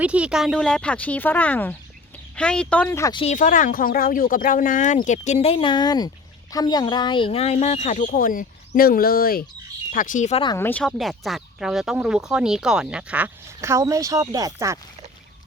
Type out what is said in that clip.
วิธีการดูแลผักชีฝรั่ง ให้ต้นผักชีฝรั่งของเราอยู่กับเรานาน เก็บกินได้นานทำอย่างไรง่ายมากค่ะทุกคนหนึ่งเลย ผักชีฝรั่งไม่ชอบแดดจัด เราจะต้องรู้ข้อนี้ก่อนนะคะ เขาไม่ชอบแดดจัด